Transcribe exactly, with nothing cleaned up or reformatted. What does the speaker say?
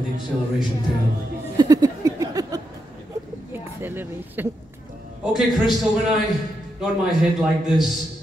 The acceleration pedal. Acceleration. Okay, Crystal, when I nod my head like this,